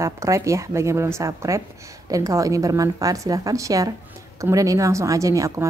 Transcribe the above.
Subscribe ya bagi yang belum subscribe. Dan kalau ini bermanfaat silahkan share. Kemudian ini langsung aja nih aku.